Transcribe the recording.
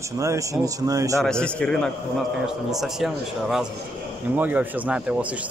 Начинающий, начинающий. Да, российский рынок у нас, конечно, не совсем еще развит. Немногие вообще знают о его существовании.